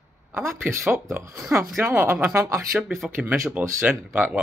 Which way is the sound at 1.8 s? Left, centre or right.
Right.